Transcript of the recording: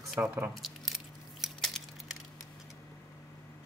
Фиксатора.